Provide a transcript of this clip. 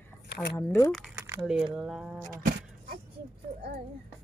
Alhamdulillah.